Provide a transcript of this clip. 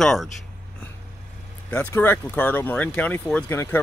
Charge. That's correct, Ricardo. Marin County Ford's going to cover.